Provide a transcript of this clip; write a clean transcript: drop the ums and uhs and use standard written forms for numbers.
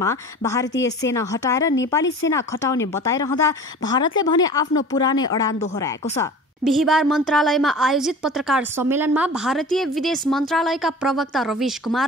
भारतीय सेना हटाएर नेपाली सेना खटाउने बताइरहँदा भारतले भने आफ्नो पुरानै अडान दोहोर्याएको छ। बिहिबार मन्त्रालयमा आयोजित पत्रकार सम्मेलनमा भारतीय विदेश मन्त्रालयका प्रवक्ता रवीश कुमार।